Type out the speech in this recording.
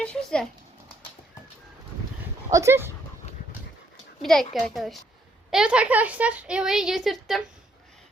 Görüşürüz de. Otur. Bir dakika arkadaşlar. Evet arkadaşlar, Eva'yı getirttim.